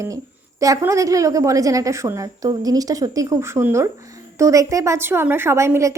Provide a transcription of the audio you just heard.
তো এখনও দেখলে লোকে বলে যে না, এটা সোনার। তো জিনিসটা সত্যিই খুব সুন্দর। তো দেখতেই পাচ্ছ আমরা সবাই মিলে।